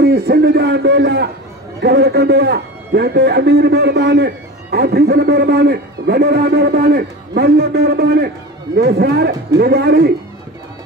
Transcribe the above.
سنڌ جا ميلا ڪور ڪندو آ، جنهن تي امير مهربان، آفيسر مهربان، وڏيرا مهربان، مل مهربان، نثار لغاري.